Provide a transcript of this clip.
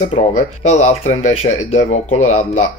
prove, dall'altra invece devo colorarla.